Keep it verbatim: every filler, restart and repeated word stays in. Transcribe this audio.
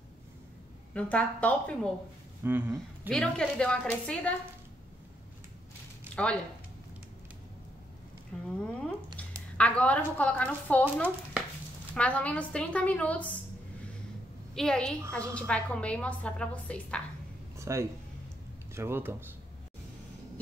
Não tá top, amor? Uhum. Viram que ele deu uma crescida? Olha. Hum. Agora eu vou colocar no forno mais ou menos trinta minutos. E aí a gente vai comer e mostrar pra vocês, tá? Isso aí. Já voltamos.